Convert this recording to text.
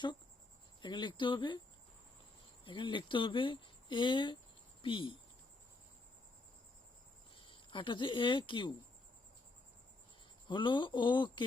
এখানে লিখতে হবে AP আর হচ্ছে AQ হলো OK।